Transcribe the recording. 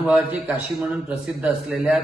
अनुभवाची काशी म्हणून प्रसिद्ध असलेल्या.